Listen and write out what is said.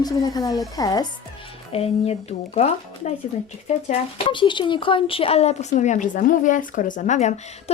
Sobie na kanale test niedługo. Dajcie znać, czy chcecie. Tam się jeszcze nie kończy, ale postanowiłam, że zamówię. Skoro zamawiam, to